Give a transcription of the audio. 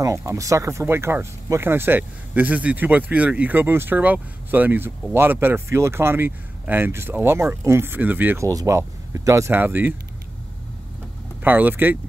I don't know, I'm a sucker for white cars. What can I say? This is the 2.3 liter EcoBoost turbo, so that means a lot of better fuel economy and just a lot more oomph in the vehicle as well. It does have the power liftgate.